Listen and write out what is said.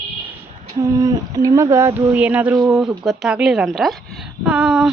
ನಿಮಗೆ ಅದು ಏನಾದರೂ ಗೊತ್ತಾಗಲಿಲ್ಲ ಅಂದ್ರೆ.